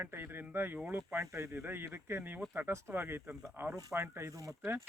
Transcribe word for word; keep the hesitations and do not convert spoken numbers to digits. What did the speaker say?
ಐದರಿಂದ ಏಳು ಪಾಯಿಂಟ್ ಐದು ಇದೆ. ಇದಕ್ಕೆ ನೀವು ತಟಸ್ಥವಾಗೈತೆ ಅಂತ ಆರು ಪಾಯಿಂಟ್ ಐದು ಮತ್ತು.